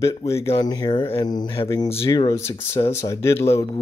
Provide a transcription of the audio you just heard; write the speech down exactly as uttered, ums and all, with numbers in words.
Bitwig on here and having zero success. I did load